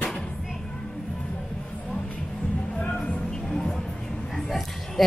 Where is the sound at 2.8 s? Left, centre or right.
Centre.